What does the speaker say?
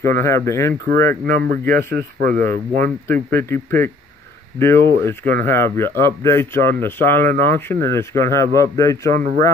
Going to have the incorrect number guesses for the 1 through 50 pick deal. It's going to have your updates on the silent auction, and it's going to have updates on the